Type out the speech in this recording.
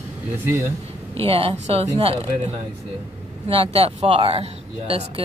You see, eh? Yeah, so it's not very nice. Yeah. Not that far. Yeah. That's good.